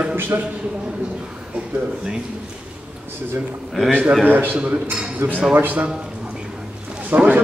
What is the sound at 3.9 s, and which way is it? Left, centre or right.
A man's voice, right.